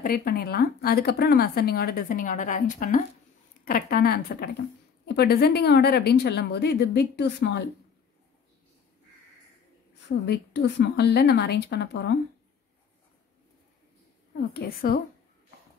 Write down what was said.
Separate பண்ணிடலாம். அதுக்கப்புறம் நம்ம ascending order, descending order arrange பண்ணால் கரெக்டான ஆன்சர் கிடைக்கும். இப்போ டிசெண்டிங் ஆர்டர் அப்படின்னு சொல்லும்போது இது big to small. So big to ஸ்மாலில் நம்ம அரேஞ்ச் பண்ண போகிறோம். Okay, so.